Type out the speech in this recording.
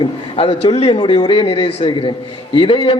அதை சொல்லி என்னுடைய உரையை நிறைவு செய்கிறேன். இதயம்.